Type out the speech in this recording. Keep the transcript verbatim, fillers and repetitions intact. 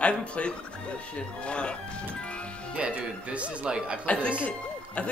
I haven't played this shit in a while. Yeah, dude, this is like, I play this. I think it. I think.